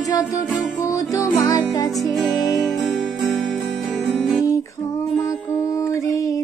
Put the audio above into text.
যতটুকু তোমার কাছে, তুমি ক্ষমা করে।